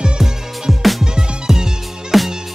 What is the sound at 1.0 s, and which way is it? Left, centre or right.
Music, right.